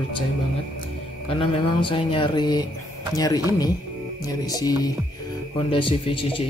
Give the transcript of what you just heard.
Saya banget karena memang saya nyari si Honda Civic CC.